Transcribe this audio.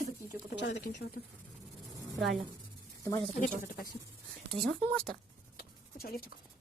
Почали закінчувати. Реально. Ти майже закінчив. Олівчик затопився. То візьми фломастер. Хочу олівчик.